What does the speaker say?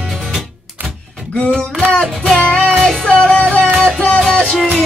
グラデイそれで正しい。